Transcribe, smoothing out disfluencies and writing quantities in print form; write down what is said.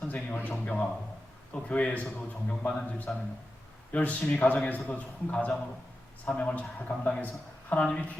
선생님을 존경하고 또 교회에서도 존경받는 집사님, 열심히 가정에서도 좋은 가장으로 사명을 잘 감당해서 하나님이.